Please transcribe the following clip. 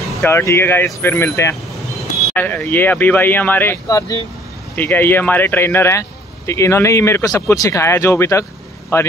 चलो ठीक है गाइस, फिर मिलते हैं। ये अभी भाई हमारे, नमस्कार जी। ठीक है, ये हमारे ट्रेनर हैं, ठीक, इन्होंने ही मेरे को सब कुछ सिखाया जो अभी तक। और।